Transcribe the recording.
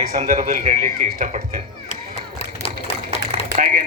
ಈ ಸಂದರ್ಭದಲ್ಲಿ ಹೇಳಲಿಕ್ಕೆ ಇಷ್ಟಪಡ್ತೇನೆ. ಹಾಗೆ.